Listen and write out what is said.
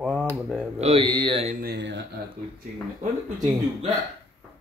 Wah, beda. Oh iya ini kucing. Oh ini kucing juga.